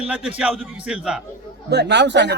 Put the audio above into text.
जिल्हाध्यक्ष औद्योगिक सेलचा. नाव सांगा.